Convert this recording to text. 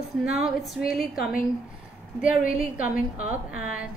Now it's really coming, they are really coming up, and